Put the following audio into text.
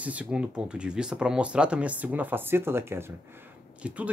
Segundo ponto de vista para mostrar também essa segunda faceta da Catherine. Que tudo